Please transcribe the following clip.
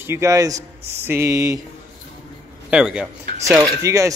You guys see, there we go. So if you guys